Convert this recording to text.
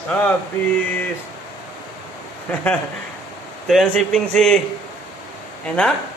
Habis. Doyan si Pingsi. Enak?